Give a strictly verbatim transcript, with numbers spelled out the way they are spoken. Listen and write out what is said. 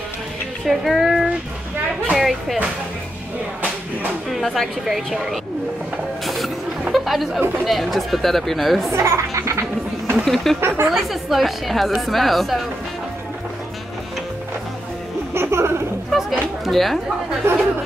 Sugar cherry crisp. Mm, that's actually very cherry. I just opened it. Just put that up your nose. Well, at least it's lotion. How's it smell? So it smells good. Yeah?